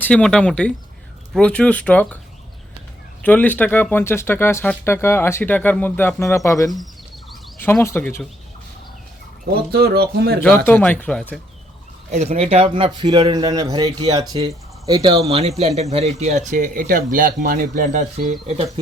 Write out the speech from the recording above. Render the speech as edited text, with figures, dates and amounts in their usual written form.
মোটামুটি প্রচুর স্টক, 40 টাকা, 50 টাকা, 60 টাকা, 80 টাকার মধ্যে আপনারা পাবেন সমস্ত কিছু। কত রকমের যত মাইক্রো আছে। এই দেখুন, এটা আপনার ফিলোডেন্ড্রনের ভ্যারাইটি আছে, এটাও মানি প্ল্যান্টের ভ্যারাইটি আছে, এটা black money plant আছে, এটা।